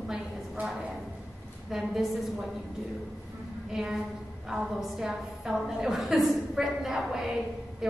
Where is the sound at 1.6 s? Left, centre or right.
Centre.